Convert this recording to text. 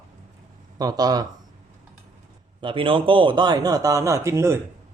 หน้าตา และพี่น้องก็ได้หน้าตาน่ากินเลย